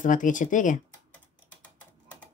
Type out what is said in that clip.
Два, три, четыре.